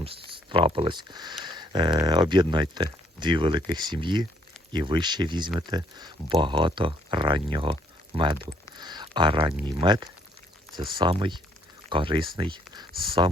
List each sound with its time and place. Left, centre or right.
0.0 s speech: centre
8.7 s a sound: centre
9.6 s speech: centre